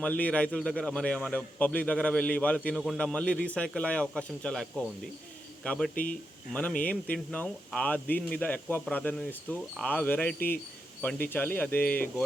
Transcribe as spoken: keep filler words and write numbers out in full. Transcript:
మళ్ళీ రైతుల దగ్గర, మన మన పబ్లిక్ దగ్గర వెళ్ళి వాళ్ళు తినకుండా మళ్ళీ రీసైకిల్ అయ్యే అవకాశం చాలా ఎక్కువ ఉంది. కాబట్టి మనం ఏం తింటున్నాం, ఆ దీని మీద ఎక్కువ ప్రాధాన్యత ఇస్తూ ఆ వెరైటీ పండించాలి. అదే.